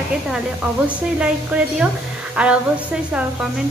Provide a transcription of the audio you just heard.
তাহলে অবশ্যই লাইক করে দিও, আর অবশ্যই কমেন্ট।